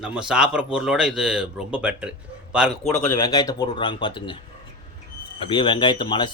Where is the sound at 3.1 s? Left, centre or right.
Centre.